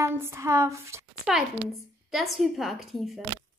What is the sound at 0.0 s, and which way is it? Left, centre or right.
Speech, right.